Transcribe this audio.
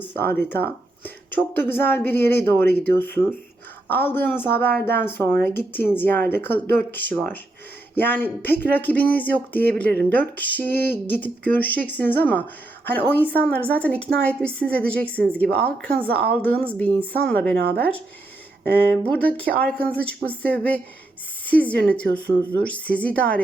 Adeta. Çok da güzel bir yere doğru gidiyorsunuz. Aldığınız haberden sonra gittiğiniz yerde 4 kişi var. Yani pek rakibiniz yok diyebilirim. 4 kişiyi gidip görüşeceksiniz ama hani o insanları zaten ikna etmişsiniz, edeceksiniz gibi arkanıza aldığınız bir insanla beraber buradaki arkanıza çıkması sebebi siz yönetiyorsunuzdur. Siz idare